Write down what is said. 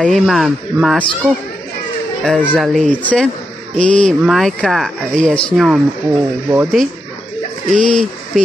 Ima masku za lice i majka je s njom u vodi i